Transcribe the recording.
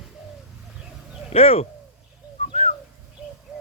เร็ว